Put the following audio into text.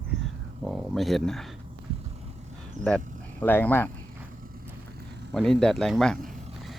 โอ้ไม่เห็นนะ แดดแรงมาก วันนี้แดดแรงมาก